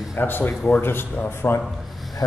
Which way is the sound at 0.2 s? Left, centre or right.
Left.